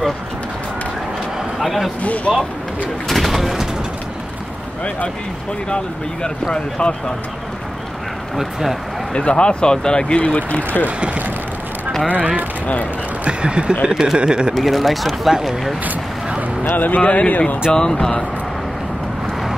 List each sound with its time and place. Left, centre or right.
1.6 s a man's voice: centre
6.5 s speech: left
8.4 s speech: centre
9.1 s speech: left
11.0 s a sound: right
13.2 s speech: right
14.5 s speech: centre
16.7 s speech: left
17.6 s speech: centre